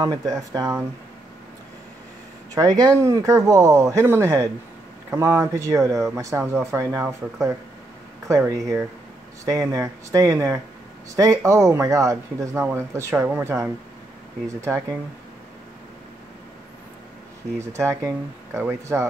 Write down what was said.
Calm it the F down. Try again, curveball. Hit him on the head. Come on, Pidgeotto. My sound's off right now for clarity here. Stay in there. Stay in there. Stay. Oh my god. He does not want to. Let's try it one more time. He's attacking. He's attacking. Gotta wait this out.